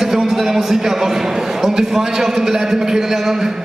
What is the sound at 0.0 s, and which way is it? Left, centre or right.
A man's voice, centre.